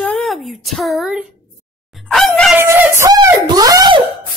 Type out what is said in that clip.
Shut up, you turd. I'm not even a turd, Blue!